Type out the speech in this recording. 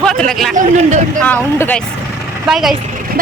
ಹಾ, ಉಂಡು guys. Bye guys.